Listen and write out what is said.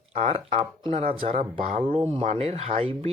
আর আপনারা যারা ভালো মানের হাইব্রিড